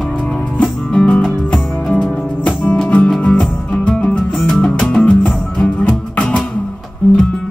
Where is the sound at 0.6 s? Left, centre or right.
Centre.